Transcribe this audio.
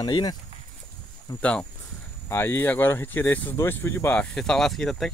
Aí, né? Então, aí agora eu retirei esses dois fios de baixo. Essa lasca aqui até que